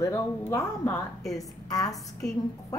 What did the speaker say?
Little Llama is asking